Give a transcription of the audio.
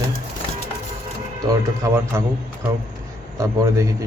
তো একটু খাবার খাকুক, তারপরে দেখি কি।